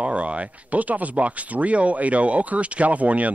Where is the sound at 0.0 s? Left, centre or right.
Right.